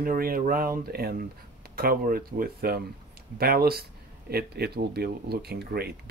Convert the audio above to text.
Around and cover it with ballast, it will be looking great.